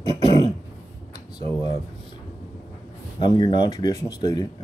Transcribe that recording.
So I'm your non-traditional student.